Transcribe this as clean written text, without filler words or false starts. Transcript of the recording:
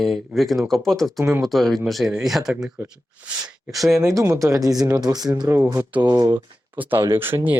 Викинув капота, втулив мотор від машини. Я так не хочу. Якщо я знайду мотора дизельного двохциліндрового, то поставлю. Якщо ні,